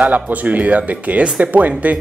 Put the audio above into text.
Da la posibilidad de que este puente